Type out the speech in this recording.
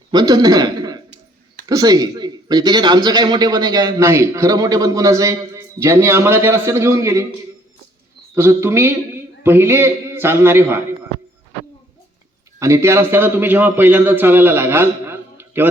म्हणतो ना तसंही. म्हणजे त्याच्यात आमचं काय मोठेपण आहे का? नाही. खरं मोठेपण कोणाचं आहे? ज्यांनी आम्हाला त्या रस्त्यानं घेऊन गेले. तसं तुम्ही पहिले चालणारे व्हा आणि त्या रस्त्यानं तुम्ही जेव्हा पहिल्यांदा चालायला लागाल तेव्हा.